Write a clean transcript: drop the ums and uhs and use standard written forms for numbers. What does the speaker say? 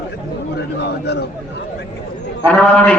ధన్యవాదాలు.